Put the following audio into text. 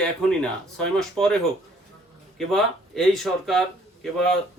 এখনই না, 6 মাস পরে হোক, কিংবা এই সরকার কিংবা।